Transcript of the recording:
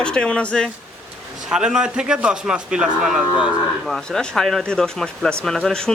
বয়সটা কেমন আছে? 9.5 থেকে 10 মাস প্লাস মাইনাস বয়স হবে। মাশাআল্লাহ, 9.5 থেকে 10 মাস প্লাস মাইনাস। অনেক।